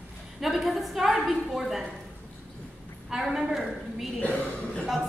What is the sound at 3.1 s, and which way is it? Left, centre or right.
A woman's voice, centre.